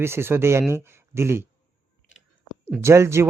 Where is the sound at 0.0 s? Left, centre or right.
Right.